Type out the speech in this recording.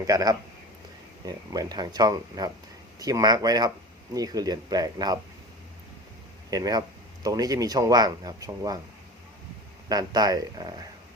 กันนะครับ เนี่ยเหมือนทางช่องนะครับ ที่ mark ไว้นะครับ นี่คือเหรียญแปลกนะครับ เห็นไหมครับ ตรงนี้จะมีช่องว่างนะครับ ช่องว่าง ด้านใต้